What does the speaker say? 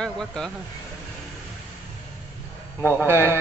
Quá cỡ ha. 1-2.